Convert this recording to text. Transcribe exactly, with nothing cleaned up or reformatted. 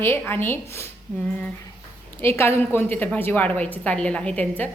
आहे आणि हम्म, एक अजून कोणती तर भाजी वाढवायची चाललेलं आहे त्यांचं.